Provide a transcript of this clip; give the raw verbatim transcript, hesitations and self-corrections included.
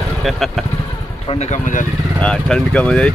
ठंड का मजा लीजिए। हाँ, ठंड का मजा।